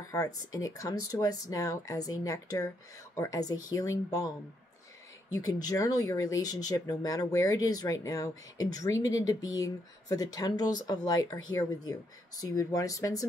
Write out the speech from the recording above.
Hearts, and it comes to us now as a nectar or as a healing balm. You can journal your relationship no matter where it is right now and dream it into being, for the tendrils of light are here with you. So you would want to spend some